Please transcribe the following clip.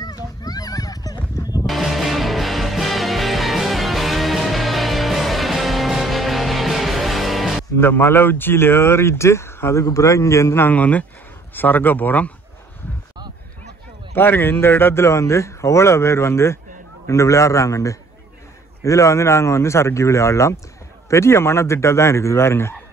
இந்த மலை உச்சியில் ஏறிட்டு அதுக்கு பிறகு இங்கேருந்து நாங்கள் வந்து சறுக்க போகிறோம். பாருங்க, இந்த இடத்துல வந்து அவ்வளோ பேர் வந்து நின்று விளையாடுறாங்கண்டு. இதில் வந்து நாங்கள் வந்து சறுக்கி விளையாடலாம். பெரிய மனத்திட்டம் தான் இருக்குது பாருங்க.